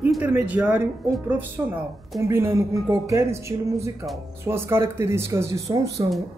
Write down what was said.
intermediário ou profissional, combinando com qualquer estilo musical. Suas características de som são